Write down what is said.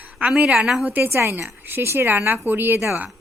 আমি রানা হতে চাই না, শেষে রানা করিয়ে দেওয়া।